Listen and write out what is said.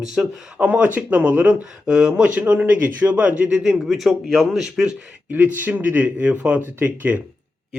Ama açıklamaların maçın önüne geçiyor. Bence dediğim gibi çok yanlış bir iletişim dili Fatih Tekke.